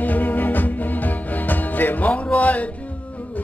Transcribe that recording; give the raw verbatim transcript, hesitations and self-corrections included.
Zemong rual.